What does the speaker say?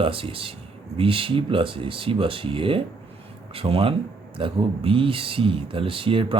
Plus AC, BC plus AC বা CA সমান দেখো বিসি, তাহলে সি এর।